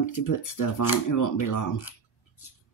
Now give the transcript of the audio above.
To put stuff on. It won't be long.